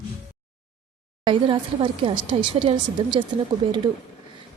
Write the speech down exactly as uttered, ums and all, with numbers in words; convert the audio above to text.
ఐదు రాశుల వారికి అష్ట ఐశ్వర్యాలు సిద్ధం చేస్తున్న కుబేరుడు.